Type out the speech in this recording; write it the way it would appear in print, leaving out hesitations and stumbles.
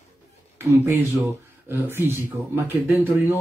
un peso fisico, ma che dentro di noi